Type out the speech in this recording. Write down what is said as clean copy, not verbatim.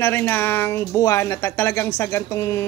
Na rin ng buwan na talagang sa gantong